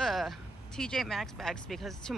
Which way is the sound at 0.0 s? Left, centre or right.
Centre.